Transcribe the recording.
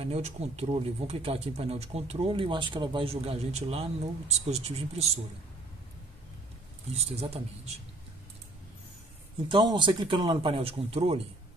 Painel de controle. Vou clicar aqui em painel de controle, eu acho que ela vai jogar a gente lá no dispositivo de impressora. Isso, exatamente. Então, você clicando lá no painel de controle,